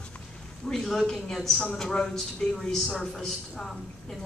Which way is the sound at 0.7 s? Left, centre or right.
Centre.